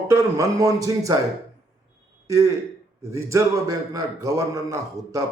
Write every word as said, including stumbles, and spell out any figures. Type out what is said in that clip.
Doctor Manmohan Singh સાહેબ એ reserve બેંકના ગવર્નરના હોદ્દા.